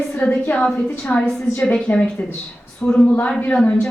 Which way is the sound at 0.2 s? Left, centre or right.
Left.